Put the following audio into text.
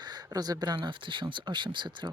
Rozebrana w 1800 roku.